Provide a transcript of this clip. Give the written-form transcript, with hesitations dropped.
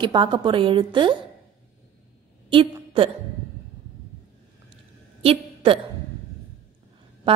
பார்க்க போகிற எழுத்து இத்து. இத்து.